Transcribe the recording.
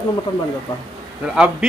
में मटन बन जाता है। अब भी।